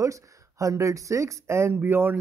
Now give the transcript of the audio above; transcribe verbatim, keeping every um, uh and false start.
hundred six and beyond.